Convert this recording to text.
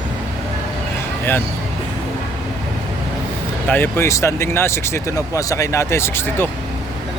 Ayan. Tayo po standing na, 62 na po ang sakay natin, 62.